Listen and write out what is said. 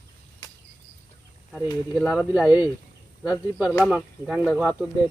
আরে এদিকে লারা দিলা এই রাজদীপ পারলাম গাংদা হাত দে।